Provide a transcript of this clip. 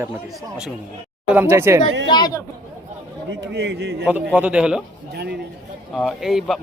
আপনাকে অসংখ্য ধন্যবাদ। কত দাম চাইছেন? কত কত দিয়ে হলো? এই।